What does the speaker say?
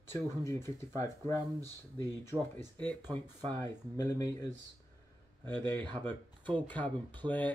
255 grams. The drop is 8.5 millimeters. They have a full carbon plate.